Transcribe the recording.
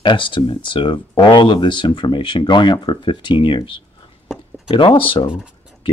estimates of all of this information going up for 15 years. It also